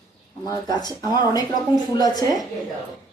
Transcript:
আমার গাছে আমার অনেক রকম ফুল আছে।